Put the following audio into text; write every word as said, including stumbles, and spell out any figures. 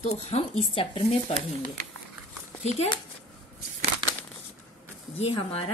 तो हम इस चैप्टर में पढ़ेंगे, ठीक है। ये हमारा।